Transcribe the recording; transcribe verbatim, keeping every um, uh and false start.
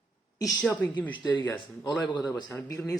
İş yapın ki müşteri gelsin. Olay bu kadar basit. Yani bir neyi